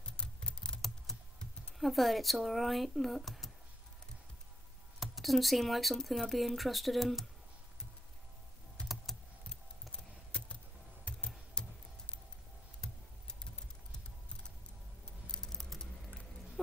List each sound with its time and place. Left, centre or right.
0.2 s typing: centre
1.1 s computer keyboard: centre
1.8 s speech: centre
5.0 s speech: centre
9.1 s typing: centre
9.5 s typing: centre
11.1 s computer keyboard: centre
12.8 s typing: centre
15.2 s typing: centre